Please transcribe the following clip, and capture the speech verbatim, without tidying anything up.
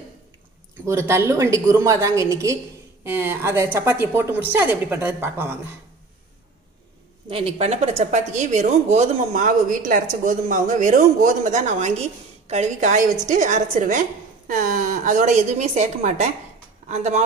ஒரு தள்ளு வண்டி குருமா தாங்க இன்றைக்கி. அதை சப்பாத்தியை போட்டு முடிச்சுட்டு அதை எப்படி பண்ணுறதுன்னு பார்க்கலாம் வாங்க. நான் இன்றைக்கி பண்ண போகிற சப்பாத்திக்கு வெறும் கோதுமை மாவு, வீட்டில் அரைச்ச கோதுமை மாவுங்க. வெறும் கோதுமை தான் நான் வாங்கி கழுவி காய வச்சுட்டு அரைச்சிருவேன். அதோட எதுவுமே சேர்க்க மாட்டேன். அந்த மாவு.